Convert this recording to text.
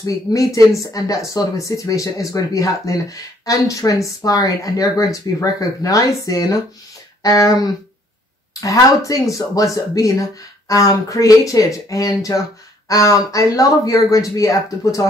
Week meetings and that sort of a situation is going to be happening and transpiring, and they're going to be recognizing how things was being created. And a lot of you are going to be have to put on.